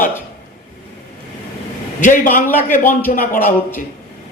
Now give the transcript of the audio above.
আছে, যেই বাংলাকে বঞ্চনা করা হচ্ছে।